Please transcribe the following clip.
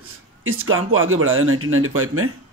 इस काम को आगे बढ़ाया 1995 में।